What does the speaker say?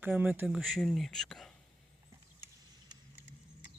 Szukamy tego silniczka.